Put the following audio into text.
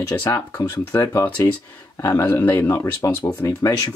NHS app comes from third parties, and they are not responsible for the information.